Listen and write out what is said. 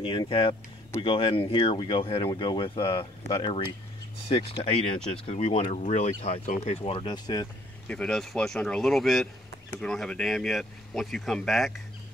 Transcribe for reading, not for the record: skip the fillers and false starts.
The end cap, we go ahead and here we go ahead and we go with about every 6 to 8 inches because we want it really tight. So in case water does sit, if it does flush under a little bit, because we don't have a dam yet, once you come back,